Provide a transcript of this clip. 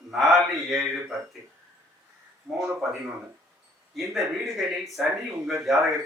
4, 7, 10, 3, 11 இந்த வீடுகளில் சனி உங்கள் ஜாதகத்தில்.